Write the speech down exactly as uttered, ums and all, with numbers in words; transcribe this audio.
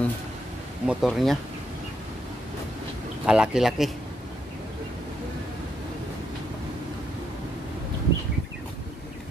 Motor niya. Kalaki-laki.